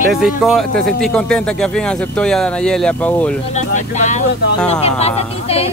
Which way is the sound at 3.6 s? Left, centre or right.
Left.